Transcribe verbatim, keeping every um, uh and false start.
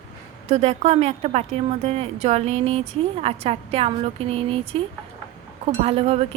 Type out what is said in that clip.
তো দেখো, আমি একটা বাটির মধ্যে জল নিয়ে নিয়েছি আর চারটে আমলকি নিয়ে নিয়েছি। খুব ভালোভাবে।